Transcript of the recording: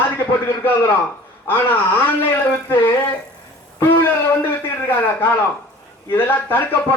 பாதிக்கப்பட்டு இருக்காங்கிறோம். ஆனா ஆன்லைன்ல வித்து டூ வீலர்ல வந்து வித்துக்கிட்டு இருக்காங்க காலம். இதெல்லாம் தடுக்கப்பட.